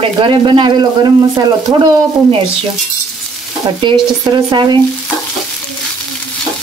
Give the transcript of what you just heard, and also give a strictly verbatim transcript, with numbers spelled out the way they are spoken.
આપણે ઘરે બનાવેલો ગરમ મસાલો થોડોક ઉમેરશું તો ટેસ્ટ સરસ આવે.